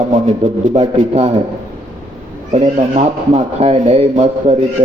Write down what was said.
ધબધબાટી થાય, પણ એમાં માપમાં ખાય ને એ મસ્ત રીતે.